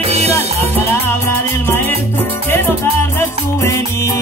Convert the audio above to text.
La palabra del maestro que no tarda su venida.